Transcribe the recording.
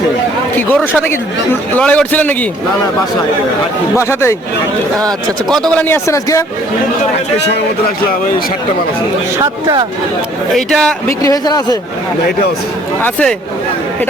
কি গরুর সাথে কি লড়াই করছিলেন নাকি? না না, বাসায়। বাসাতেই। আচ্ছা আচ্ছা, কতগুলো নিয়ে আসছেন আজকে? আজকে সময় মতো আসলাম, ওই 7টা মাল আছে। 7টা। এইটা বিক্রি হয়েছে না আছে? না, এটাও আছে। আছে। এটা।